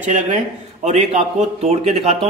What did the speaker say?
अच्छे लग रहे हैं। और एक आपको तोड़ के दिखाता हूँ।